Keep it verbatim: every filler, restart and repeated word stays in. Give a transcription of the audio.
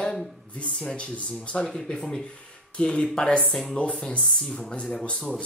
É viciantezinho, sabe aquele perfume que ele parece ser inofensivo, mas ele é gostoso?